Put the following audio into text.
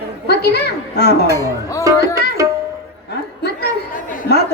ಓಕೆನಾ? ಹಾ, ಹೌದು. ಮತ್ತ? ಮತ್ತ? ಮತ್ತ.